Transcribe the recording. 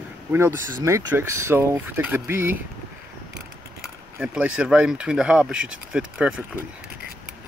We know this is matrix, so if we take the B and place it right in between the hub, it should fit perfectly.